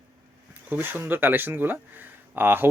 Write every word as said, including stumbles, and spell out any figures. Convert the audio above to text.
খুবই সুন্দর কালেকশনগুলো।